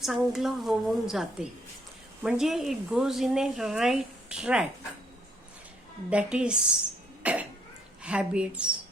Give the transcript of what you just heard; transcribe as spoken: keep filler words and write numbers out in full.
चांगलं होऊन जाते. म्हणजे it goes in a right track. That is habits.